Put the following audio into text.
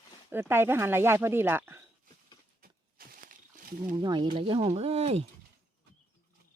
เออไตไปหันละยายพอดีละ หมูหน่อยละยายหอมเอ้ย